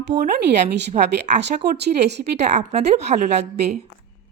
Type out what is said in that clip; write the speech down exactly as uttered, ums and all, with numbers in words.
সম্পূর্ণ নিরামিষভাবে। আশা করছি রেসিপিটা আপনাদের ভালো লাগবে।